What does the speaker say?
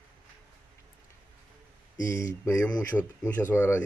Y me dio muchas horas.